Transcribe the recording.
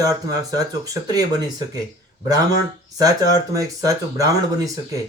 અર્થમાં સાચો ક્ષત્રિય બની શકે, બ્રાહ્મણ સાચા અર્થમાં એક સાચો બ્રાહ્મણ બની શકે.